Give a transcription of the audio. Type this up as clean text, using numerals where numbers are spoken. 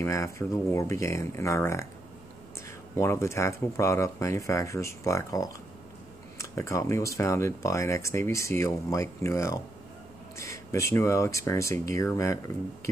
After the war began in Iraq. One of the tactical product manufacturers was Black Hawk. The company was founded by an ex-Navy SEAL, Mike Newell. Mr. Newell experienced a gear